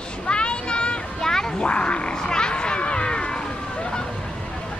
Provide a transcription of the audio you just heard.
Schweine. Ja, das ist ein Schweinchen.